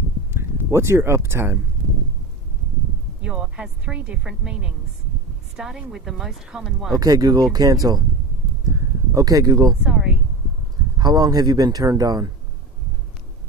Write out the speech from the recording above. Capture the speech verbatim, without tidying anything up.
What's your uptime? Your has three different meanings. Starting with the most common one. Okay, Google, cancel. Okay, Google. Sorry. How long have you been turned on?